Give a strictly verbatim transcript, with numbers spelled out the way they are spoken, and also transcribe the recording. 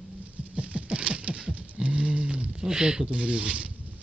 Вот так вот он режет.